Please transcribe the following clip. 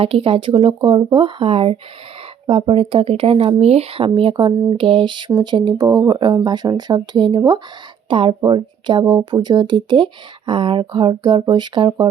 বাকি কাজগুলো করব। আর পাঁপড়ের তরকারিটা নামিয়ে আমি এখন গ্যাস মুছে নেব, বাসন সব ধুয়ে নেব, তারপর যাব পুজো দিতে আর ঘর দুয়ার পরিষ্কার করব।